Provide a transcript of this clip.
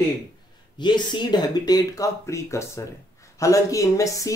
ये seed habitat का precursor है। हालांकि इनमें